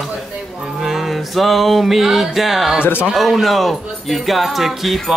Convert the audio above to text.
Slow me down. Is that a song? Oh no, you got to keep